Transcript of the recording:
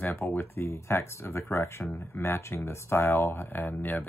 Example with the text of the correction matching the style and nib.